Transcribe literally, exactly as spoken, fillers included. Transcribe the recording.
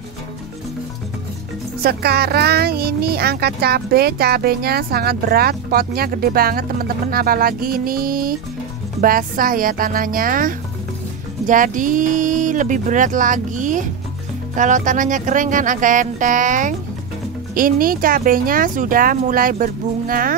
Sekarang ini angkat cabe, cabenya sangat berat, potnya gede banget teman-teman, apalagi ini basah ya tanahnya. Jadi lebih berat lagi. Kalau tanahnya kering kan agak enteng. Ini cabenya sudah mulai berbunga.